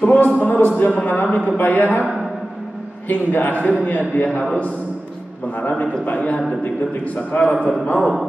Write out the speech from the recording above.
Terus menerus dia mengalami kepayahan hingga akhirnya dia harus mengalami kepayahan detik-detik sakaratul maut.